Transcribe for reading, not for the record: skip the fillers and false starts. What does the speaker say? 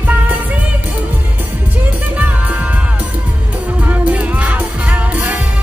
बाजी को जीतना हमें आता है।